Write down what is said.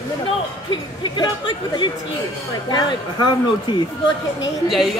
No, pick it up like with your teeth. Like, yeah. I have no teeth. Look at me. Yeah, you